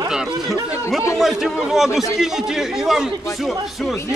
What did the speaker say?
Вы думаете, вы владу скинете, и вам все.